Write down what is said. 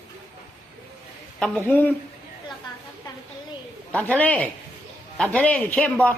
ตำบักหุ่ง แล้วก็กับตำทะเล ตำทะเล ตำทะเลนี่เข้มบ่